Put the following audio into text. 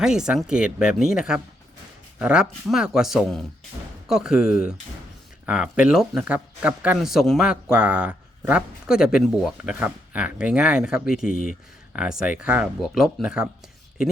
ให้สังเกตแบบนี้นะครับ รับมากกว่าส่ง ก็คือ เป็นลบนะครับ กับการส่งมากกว่ารับก็จะเป็นบวกนะครับง่ายๆนะครับ วิธี ใส่ค่าบวกลบนะครับ